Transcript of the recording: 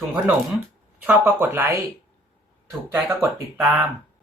ถุงขนม ชอบก็กดไลค์ ถูกใจก็กดติดตาม